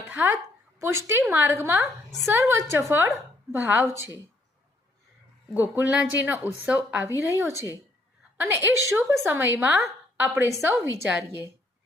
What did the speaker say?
અર્થાત પુષ્ટિ માર્ગમાં સર્વોચ્ચ ફળ ભાવ છે. ગોકુલનાથજીનો ઉત્સવ આવી રહ્યો છે અને એ શુભ સમયમાં આપણે સૌ વિચારીએ.